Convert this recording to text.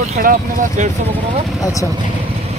खड़ा अपने पास 150 बकरों का। अच्छा।